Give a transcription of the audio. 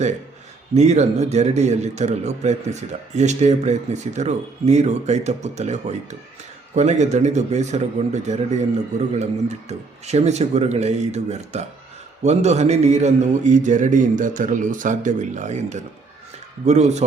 ನೀರನ್ನು ಜರಡಿಯಲ್ಲಿ ತರಲು ಪ್ರಯತ್ನಿಸಿದ. ಎಷ್ಟೇ ಪ್ರಯತ್ನಿಸಿದರೂ ನೀರು ಕೈತಪ್ಪುತ್ತಲೇ ಹೋಯಿತು. ಕೊನೆಗೆ ದಣಿದು ಬೇಸರಗೊಂಡು ಜರಡಿಯನ್ನು ಗುರುಗಳ ಮುಂದಿಟ್ಟು, ಕ್ಷಮಿಸಿ ಗುರುಗಳೇ, ಇದು ವ್ಯರ್ಥ. ಒಂದು ಹನಿ ನೀರನ್ನು ಈ ಜರಡಿಯಿಂದ ತರಲು ಸಾಧ್ಯವಿಲ್ಲ ಎಂದನು. ಗುರು.